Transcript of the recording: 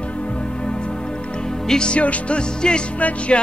И все, что здесь в начале.